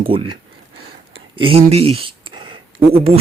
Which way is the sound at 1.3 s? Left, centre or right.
Right.